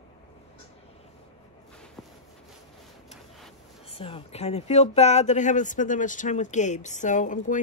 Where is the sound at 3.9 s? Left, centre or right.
Centre.